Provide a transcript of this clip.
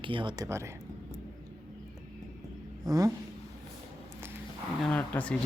কি হতে পারে? এখানে একটা সিডি।